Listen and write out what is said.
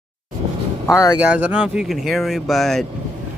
Alright guys, I don't know if you can hear me, but